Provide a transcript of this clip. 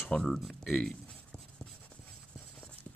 108.